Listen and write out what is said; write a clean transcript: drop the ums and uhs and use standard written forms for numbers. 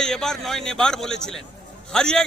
এবার নয় নেভার বলেছিলেন, হারিয়ে।